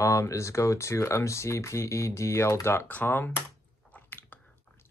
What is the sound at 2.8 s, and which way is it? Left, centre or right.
Speech, left.